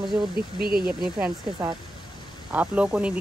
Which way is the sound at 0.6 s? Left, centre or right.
Right.